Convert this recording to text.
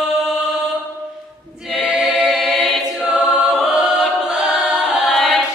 Дзіцё.